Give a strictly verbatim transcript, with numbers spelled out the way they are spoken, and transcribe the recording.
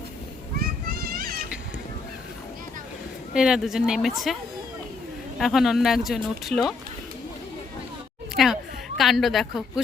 এরা দুজন নেমেছে, এখন অন্য একজন উঠলো। হ্যাঁ, কাণ্ড দেখো।